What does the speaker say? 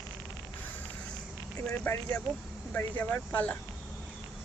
এবারে বাড়ি যাব, বাড়ি যাওয়ার পালা।